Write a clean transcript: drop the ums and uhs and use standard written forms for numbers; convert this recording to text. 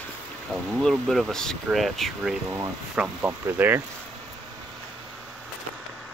A little bit of a scratch right along the front bumper there.